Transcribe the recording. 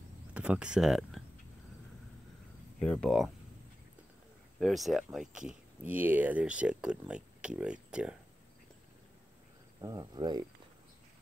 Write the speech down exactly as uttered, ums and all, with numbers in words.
What the fuck is that? Hairball. There's that Mikey. Yeah, there's that good Mikey right there. All right.